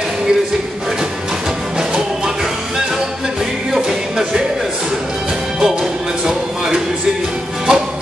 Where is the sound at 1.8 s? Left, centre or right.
Centre.